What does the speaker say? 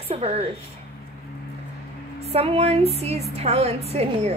Of Earth. Someone sees talents in you.